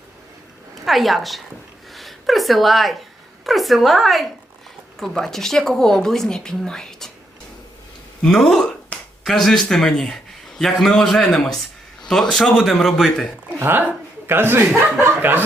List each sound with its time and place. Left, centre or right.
0.9 s a woman's voice: centre
8.2 s speech: centre
13.6 s speech: right
15.0 s a sound: right